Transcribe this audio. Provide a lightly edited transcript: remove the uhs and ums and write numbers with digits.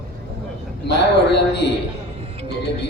माझ्या वडिलांनी गेले 20